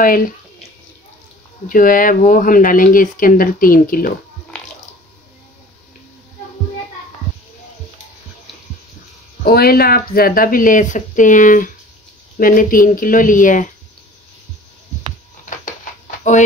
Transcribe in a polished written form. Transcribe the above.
Oil जो है वो हम डालेंगे इसके अंदर 3 किलो। ऑयल आप ज़्यादा भी ले सकते हैं, मैंने 3 किलो लिया है। ऑयल।